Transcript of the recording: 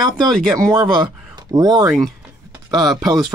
Mouthnail, you get more of a roaring pose.